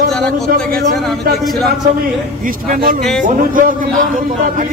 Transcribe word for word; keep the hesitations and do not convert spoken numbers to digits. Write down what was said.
যারা করতে গেছেন আমি দেখছিলাম ইস্ট বেঙ্গল।